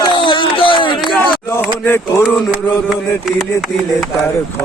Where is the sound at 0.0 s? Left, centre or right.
Left.